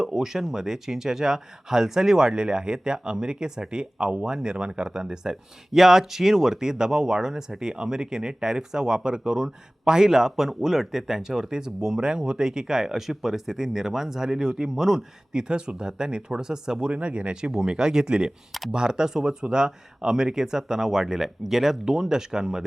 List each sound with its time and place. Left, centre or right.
0.0 s speech: centre
16.9 s speech: right